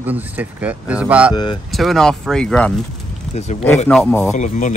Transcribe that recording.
Gun certificate. There's about 2.5, 3 grand. There's a wallet if not more. Full of money.